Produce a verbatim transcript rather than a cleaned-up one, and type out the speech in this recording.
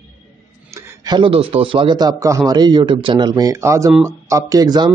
Hello दोस्तों, स्वागत है आपका हमारे यूट्यूब चैनल में। आज हम आपके एग्जाम।